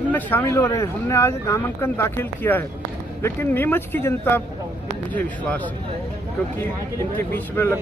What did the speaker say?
में शामिल हो रहे हैं। हमने आज नामांकन दाखिल किया है, लेकिन नीमच की जनता मुझे विश्वास है, क्योंकि इनके बीच में।